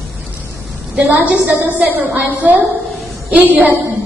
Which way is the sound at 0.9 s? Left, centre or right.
Right.